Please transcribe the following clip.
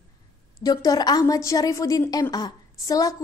Dr. Ahmad Syarifuddin MA selaku